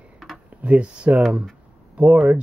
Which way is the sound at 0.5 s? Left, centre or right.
Right.